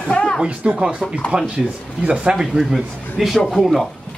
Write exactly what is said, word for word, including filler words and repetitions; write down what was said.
Well, you still can't stop these punches. These are savage movements. This your corner.